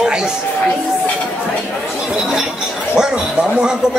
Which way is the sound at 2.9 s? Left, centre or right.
Centre.